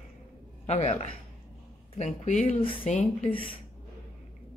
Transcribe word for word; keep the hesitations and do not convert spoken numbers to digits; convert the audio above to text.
Olha lá. Tranquilo, simples.